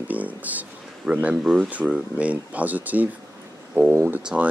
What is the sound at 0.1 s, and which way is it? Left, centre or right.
Speech, centre.